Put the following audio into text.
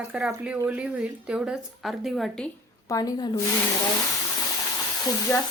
साखर आपली ओली होईल तेवढंच अर्धी वाटी पाणी घालून घेणार आहे. खूप जास्त.